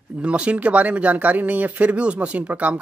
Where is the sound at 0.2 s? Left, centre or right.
Right.